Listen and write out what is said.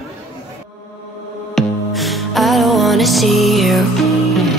I don't wanna see you.